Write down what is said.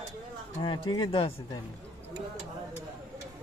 হ্যাঁ, ঠিকই তো আছে তাইলে।